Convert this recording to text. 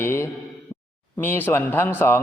มีส่วนทั้งสอง